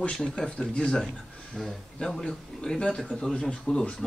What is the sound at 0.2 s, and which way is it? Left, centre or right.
A man's voice, centre.